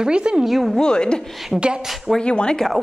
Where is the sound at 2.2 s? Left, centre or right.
Left.